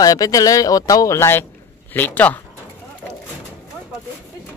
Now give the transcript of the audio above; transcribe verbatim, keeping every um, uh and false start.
Bây giờ lấy ô tô lại lý cho.